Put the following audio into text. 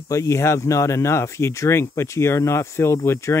but ye have not enough. Ye drink, but ye are not filled with drink.